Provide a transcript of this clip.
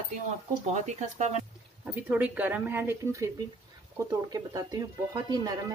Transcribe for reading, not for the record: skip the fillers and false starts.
हूँ आपको, बहुत ही खस्ता बन, अभी थोड़ी गर्म है लेकिन फिर भी आपको तोड़ के बताती हूँ, बहुत ही नरम है।